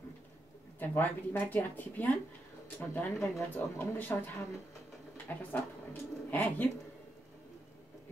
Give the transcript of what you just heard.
Dann wollen wir die mal deaktivieren und dann, wenn wir uns oben umgeschaut haben, etwas abholen. Hä, hier?